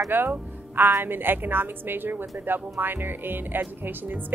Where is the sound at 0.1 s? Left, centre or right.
Right.